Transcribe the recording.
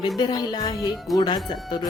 नैवेद्य राहिला आहे गोडाचा, तर.